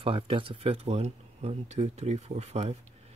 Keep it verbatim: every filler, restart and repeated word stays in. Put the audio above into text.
Five, that's the fifth one. One, two, three, four, five.